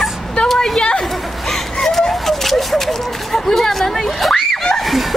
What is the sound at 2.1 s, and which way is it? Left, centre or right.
Speech, centre.